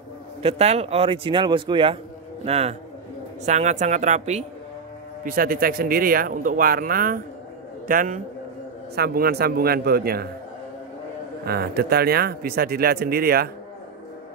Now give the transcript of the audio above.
Detail original bosku ya. Nah, sangat-sangat rapi. Bisa dicek sendiri ya untuk warna dan sambungan-sambungan bautnya. Nah, detailnya bisa dilihat sendiri ya.